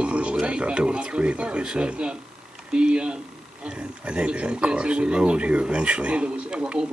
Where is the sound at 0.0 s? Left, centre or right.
Right.